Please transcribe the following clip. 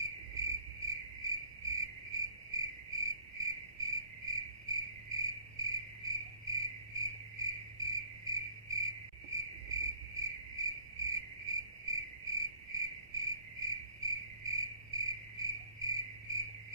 (no speech)